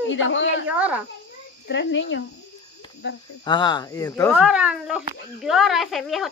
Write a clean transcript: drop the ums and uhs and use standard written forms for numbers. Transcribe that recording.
Y dejó llora. Tres niños. Ajá, y entonces. Llora ese viejo.